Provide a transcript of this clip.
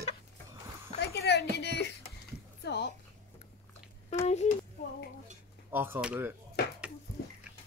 Don't get it on your new top. I can't do it.